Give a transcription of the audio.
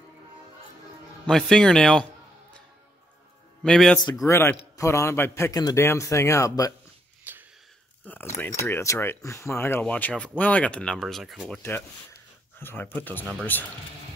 My fingernail. Maybe that's the grit I put on it by picking the damn thing up, but that was main 3, that's right. Well, I gotta watch out for, well, I got the numbers I could have looked at. That's why I put those numbers.